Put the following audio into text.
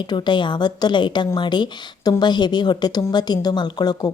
ಊಟ ಯಾವತ್ತೂ ಲೈಟಾಗಿ ಮಾಡಿ, ತುಂಬ ಹೆವಿ ಹೊಟ್ಟೆ ತುಂಬ ತಿಂದು ಮಲ್ಕೊಳ್ಳೋಕೆ.